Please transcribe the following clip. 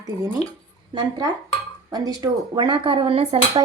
ಹಾಕ್ತಿದ್ದೀನಿ. ನಂತರ ಒಂದಿಷ್ಟು ಒಣ ಖಾರವನ್ನು ಸ್ವಲ್ಪ.